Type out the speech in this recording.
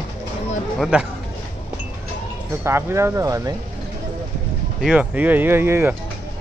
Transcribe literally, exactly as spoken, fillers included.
వద్దా? నువ్వు కాఫీ తాగుతావా? ఇగో ఇగో ఇగో ఇగో ఇగో.